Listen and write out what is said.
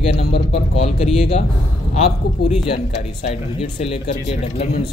गए नंबर पर कॉल करिएगा, आपको पूरी जानकारी साइट विजिट से लेकर के डेवलपमेंट।